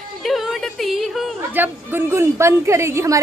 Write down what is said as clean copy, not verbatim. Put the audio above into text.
ढूंढती हूँ। जब गुनगुन बंद करेगी हमारे।